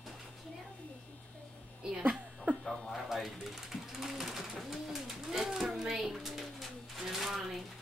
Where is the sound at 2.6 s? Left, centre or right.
Centre.